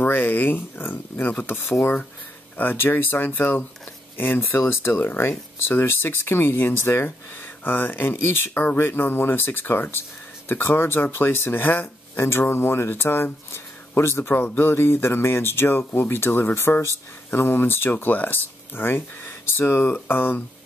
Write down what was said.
Ray, I'm going to put the 4, Jerry Seinfeld, and Phyllis Diller, right? So there's 6 comedians there, and each are written on one of 6 cards. The cards are placed in a hat and drawn one at a time. What is the probability that a man's joke will be delivered first and a woman's joke last? All right. So